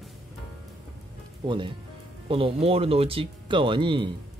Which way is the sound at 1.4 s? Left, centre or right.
Right.